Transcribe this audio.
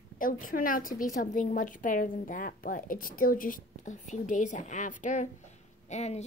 It'll turn out to be something much better than that, but it's still just a few days after. And